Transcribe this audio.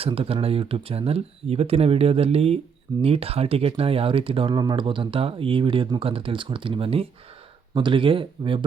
ಅಂತ Kannada YouTube channel. ಇವತ್ತಿನ ವಿಡಿಯೋದಲ್ಲಿ ನೀಟ್ ಹಾಲ್ ಟಿಕೆಟ್ನ ಯಾವ ರೀತಿ ಡೌನ್ಲೋಡ್ ಮಾಡ್ಬೋದು ಅಂತ ಈ ವಿಡಿಯೋದ ಮುಖಾಂತರ ತಿಳಿಸ್ಕೊಡ್ತೀನಿ ಬನ್ನಿ. ಮೊದಲಿಗೆ ವೆಬ್.